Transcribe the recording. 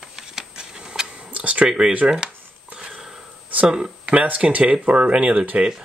A straight razor, some masking tape or any other tape.